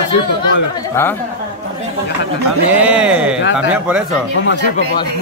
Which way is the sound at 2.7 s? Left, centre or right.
Centre.